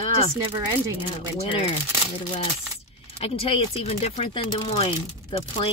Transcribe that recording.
Just never ending in the winter. Winter, Midwest. I can tell you it's even different than Des Moines. The plains.